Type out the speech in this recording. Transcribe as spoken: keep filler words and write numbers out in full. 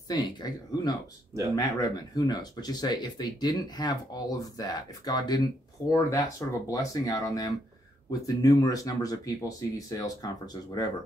Think, I, who knows? Yeah. Matt Redman, who knows? But you say if they didn't have all of that, if God didn't pour that sort of a blessing out on them with the numerous numbers of people, C D sales, conferences, whatever.